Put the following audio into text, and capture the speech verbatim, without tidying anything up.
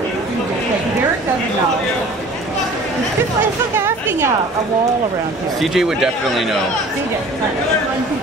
Derek doesn't know. It's just, it's like asking a, a wall around here. C J would definitely know. C J.